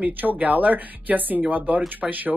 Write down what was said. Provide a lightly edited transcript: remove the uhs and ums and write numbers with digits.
Mitchell Gellar, que assim, eu adoro de paixão.